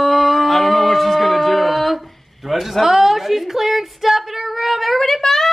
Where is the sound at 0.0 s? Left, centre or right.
Centre.